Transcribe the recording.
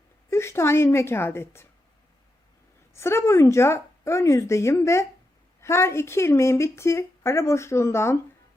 3 tane ilmek elde ettim. Sıra boyunca ön yüzdeyim ve her iki ilmeğin bittiği ara boşluğundan.